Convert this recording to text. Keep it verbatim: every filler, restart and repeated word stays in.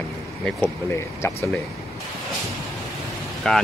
ไม่คมก็เลยจับซะเลย ก้าน